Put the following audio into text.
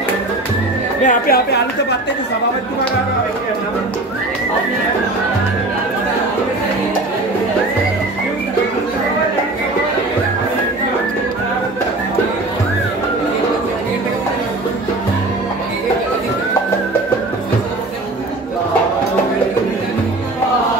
මේ අපි අලුත පත් වෙච්ච සභාපතිතුමා ගාව අපි කියන්නම්.